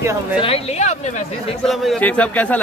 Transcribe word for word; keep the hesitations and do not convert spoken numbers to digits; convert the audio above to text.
हमने स्लाइड लिया आपने वैसे? शेख साहब कैसा?